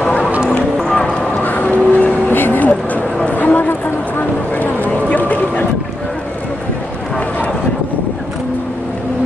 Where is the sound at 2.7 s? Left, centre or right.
Left.